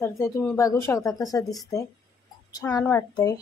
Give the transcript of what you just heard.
तर ते तुम्ही बघू शकता कसं दिसतंय, खूप छान वाटतंय.